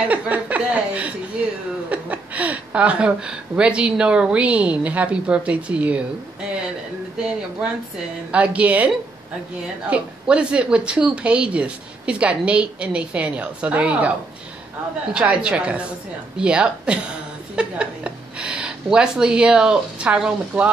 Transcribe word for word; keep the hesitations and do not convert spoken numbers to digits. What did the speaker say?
Happy birthday to you. Uh, Reggie Noreen, happy birthday to you. And Nathaniel Brunson. Again? Again. Oh. He, what is it with two pages? He's got Nate and Nathaniel. So there oh. you go. Oh, that, he tried to trick us. That was him. Yep. Uh-uh. See, you got me. Wesley Hill, Tyrone McLaughlin.